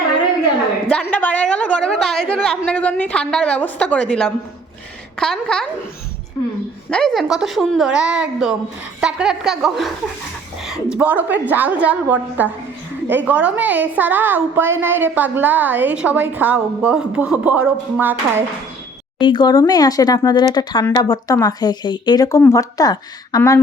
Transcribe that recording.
জানটা বাড়ায় গেল গরমে, তাই জন্য আপনাকে জন্য ঠান্ডার ব্যবস্থা করে দিলাম। খান খান। দেখেছেন কত সুন্দর একদম টাটকা টাটকা বরফের জাল জাল ভর্তা। এই গরমে এছাড়া উপায় নাই রে পাগলা, এই সবাই খাও, বরফ মাখায়। এই গরমে আসেন আপনাদের একটা ঠান্ডা ভর্তা মাখায় খাই। এরকম ভর্তা আমার।